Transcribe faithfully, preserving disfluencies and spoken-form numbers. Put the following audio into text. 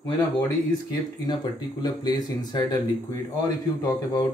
When a body is kept in a particular place inside a liquid, or if you talk about